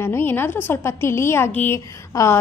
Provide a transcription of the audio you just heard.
ನಾನು ಏನಾದರೂ ಸ್ವಲ್ಪ ತಿಳಿಯಾಗಿ.